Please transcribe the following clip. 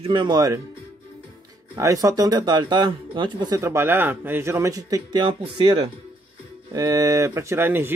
De memória. Aí só tem um detalhe, tá? Antes de você trabalhar, geralmente tem que ter uma pulseira para tirar energia.